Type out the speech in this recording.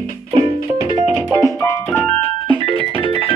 (no speech)